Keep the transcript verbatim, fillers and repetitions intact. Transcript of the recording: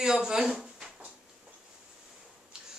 The oven.